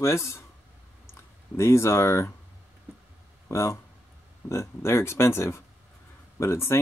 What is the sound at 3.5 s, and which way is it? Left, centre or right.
Speech, left.